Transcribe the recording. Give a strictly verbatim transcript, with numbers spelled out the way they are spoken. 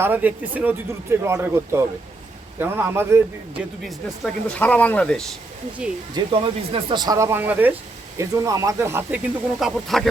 যারা দেখতেছেন অতি দ্রুত এগুলো অর্ডার করতে হবে, কেননা আমাদের যেহেতু বিজনেসটা কিন্তু সারা বাংলাদেশ, জি যেহেতু আমাদের বিজনেসটা সারা বাংলাদেশ, এর জন্য আমাদের হাতে কিন্তু কোনো কাপড় থাকে।